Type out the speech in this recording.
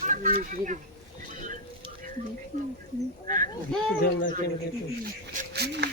জল।